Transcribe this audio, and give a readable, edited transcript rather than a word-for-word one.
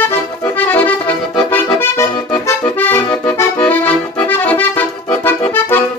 (no speech)